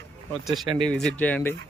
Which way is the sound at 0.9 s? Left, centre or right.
Centre.